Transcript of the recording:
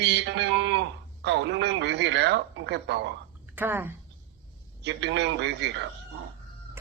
41 911 ไปจังซี่แล้ว มันเคยเป่า ค่ะ 711 ไปจังซี่แล้ว